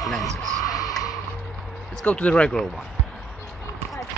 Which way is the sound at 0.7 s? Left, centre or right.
Left.